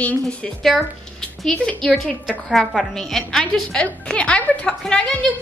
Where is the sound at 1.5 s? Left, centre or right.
Centre.